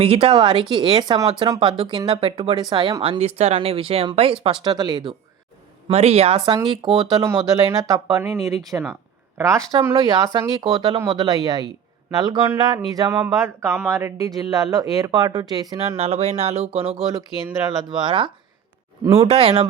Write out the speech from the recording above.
మిగతా వారికి ఏ సంవత్సరం పద్దు కింద పెట్టుబడి సాయం అందిస్తారనే విషయంపై స్పష్టత లేదు. మరి యాసంగి కోతలు మొదలైనా తప్పని నిరీక్షణ. రాష్ట్రంలో యాసంగి కోతలు మొదలయ్యాయి. నల్గొండ, నిజామాబాద్, కామారెడ్డి జిల్లాల్లో ఏర్పాటు చేసిన 44 కొనుగోలు కేంద్రాల ద్వారా 180.